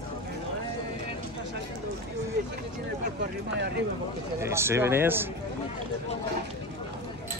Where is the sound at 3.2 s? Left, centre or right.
Right.